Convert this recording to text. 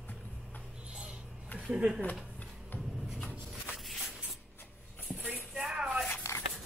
Freaked out.